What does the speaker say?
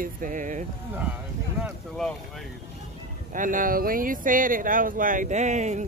Is there? Nah, it's not to Las Vegas. I know. When you said it, I was like, dang.